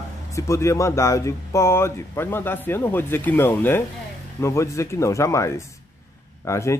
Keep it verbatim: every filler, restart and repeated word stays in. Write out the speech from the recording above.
Se poderia mandar. Eu digo, pode, pode mandar sim. Eu não vou dizer que não, né? É. Não vou dizer que não, jamais. A gente